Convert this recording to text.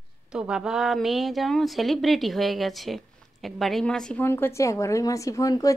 তো বাবা মেয়ে যেমন সেলিব্রিটি হয়ে গেছে, একবার এই মাসি ফোন করছে, একবার ওই মাসি ফোন করছে।